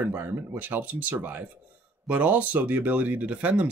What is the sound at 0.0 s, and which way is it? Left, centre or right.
Speech, right.